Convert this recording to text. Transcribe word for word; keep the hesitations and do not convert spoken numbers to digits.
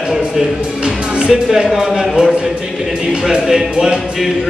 Horse in. Sit back on that horse and taking a deep breath in. One, two, three.